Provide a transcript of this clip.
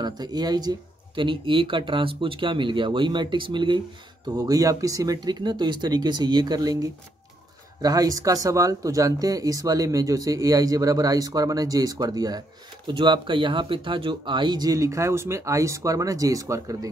था ए आई जे, तो यानी ए का ट्रांसपोज क्या मिल गया, वही मैट्रिक्स मिल गई, तो हो गई आपकी सिमेट्रिक ना। तो इस तरीके से ये कर लेंगे। रहा इसका सवाल, तो जानते हैं इस वाले में जो से ए आई जे बराबर I square minus J square दिया है, तो जो आपका यहाँ पे था जो आई जे लिखा है उसमें आई स्क्वायर माइनस जे स्क्वायर कर देंगे।